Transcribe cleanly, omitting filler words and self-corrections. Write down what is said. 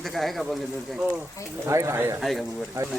काय आहे का बंगल्यात काय? आहे का मग बरं.